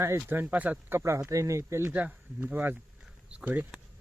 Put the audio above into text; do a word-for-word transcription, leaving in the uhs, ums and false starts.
એ ધોઈને પાછા કપડાં હતા એને પહેરી લીધા નવા ઘરે.